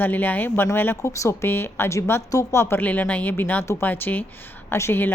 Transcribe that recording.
झालेले आहे. बनवायला खूप सोपे, अजिबात तूप वापरलेलं नाही आहे, बिना तुपाचे असे हे.